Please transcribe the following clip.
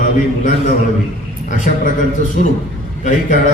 व्हावी, मुलांना व्हावी, अशा प्रकारचं स्वरूप काही काळा.